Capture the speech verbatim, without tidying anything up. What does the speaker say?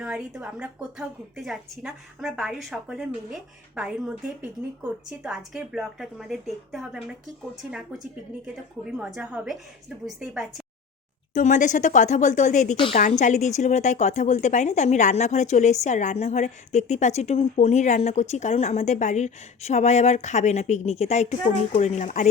জানুয়ারি, তো আমরা কোথাও ঘুরতে যাচ্ছি না, আমরা বাড়ির সকলে মিলে বাড়ির মধ্যে পিকনিক করছি। তো আজকের ব্লগটা তোমাদের দেখতে হবে, আমরা কি করছি না করছি পিকনিকে, তো খুবই মজা হবে, তো বুঝতেই পারছি। তোমাদের সাথে কথা বলতে বলতে এদিকে গান চালিয়ে দিয়েছিল বলে তাই কথা বলতে পারিনি, তো আমি রান্নাঘরে চলে এসেছি। আর রান্নাঘরে দেখতেই পাচ্ছি একটু আমি পনির রান্না করছি, কারণ আমাদের বাড়ির সবাই আবার খাবে না পিকনিকে, তাই একটু পনির করে নিলাম। আর।